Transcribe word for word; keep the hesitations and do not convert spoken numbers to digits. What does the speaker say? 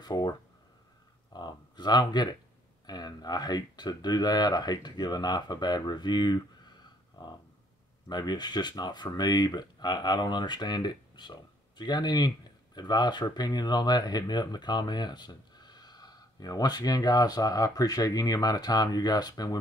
For, um, 'cause I don't get it. And I hate to do that. I hate to give a knife a bad review. Um, maybe it's just not for me, but I, I don't understand it. So if you got any advice or opinions on that, hit me up in the comments. And, you know, once again, guys, I, I appreciate any amount of time you guys spend with